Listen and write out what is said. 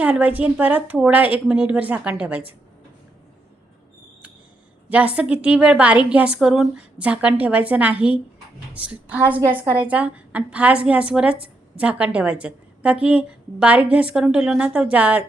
हलवायची आणि परत थोडा 1 मिनिटभर झाकण ठेवायचं. जास्त किती वेळ बारीक गॅस करून झाकण ठेवायचं नाही. फास्ट गॅस करायचा आणि फास्ट गॅसवरच झाकण ठेवायचं, का की बारीक गॅस करून ठेवलं ना तर.